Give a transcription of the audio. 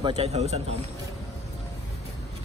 Và chạy thử sản phẩm.